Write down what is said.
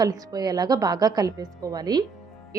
కలిసిపోయేలాగా బాగా కలిపేసుకోవాలి.